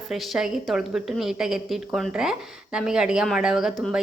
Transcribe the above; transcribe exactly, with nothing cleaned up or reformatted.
ಫ್ರೆಶ್ಶಾಗಿ ತೊಳೆದ್ಬಿಟ್ಟು ನೀಟಾಗಿ ಎತ್ತಿಟ್ಕೊಂಡ್ರೆ ನಮಗೆ ಅಡುಗೆ ಮಾಡೋವಾಗ ತುಂಬ.